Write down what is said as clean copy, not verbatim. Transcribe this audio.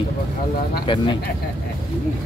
Kani.